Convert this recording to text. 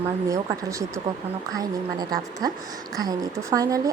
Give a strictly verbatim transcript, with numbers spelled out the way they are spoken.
আমার মেয়েও কাঁঠাল সিদ্ধ কখনো খায়নি, মানে রাফতা খায়নি। তো ফাইনালি।